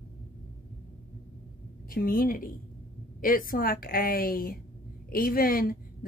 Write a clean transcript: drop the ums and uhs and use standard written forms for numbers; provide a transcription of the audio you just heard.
Community. It's like even